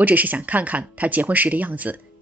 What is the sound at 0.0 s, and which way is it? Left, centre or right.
Speech, right.